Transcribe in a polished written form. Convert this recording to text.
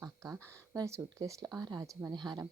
అక్క, మరి సూట్ కేసులో ఆ రాజమణిహారం.